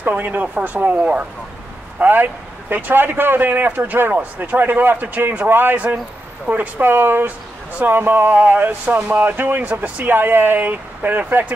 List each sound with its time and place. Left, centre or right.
0.0 s speech: right